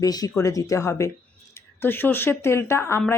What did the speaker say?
বেশি করে দিতে হবে। তো সর্ষের তেলটা আমরা